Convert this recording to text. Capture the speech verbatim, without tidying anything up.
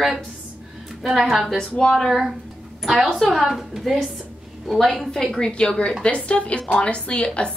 Strips. Then I have this water. I also have this Light and Fit Greek yogurt. This stuff is honestly a